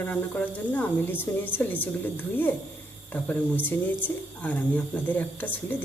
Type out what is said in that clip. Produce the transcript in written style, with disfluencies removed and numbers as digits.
রান্না করার জন্য আমি লিচু নিয়েছি, লিচুগুলো ধুয়ে তারপরে মুছে নিয়েছি। আর আমি আপনাদের একটা ছুলে।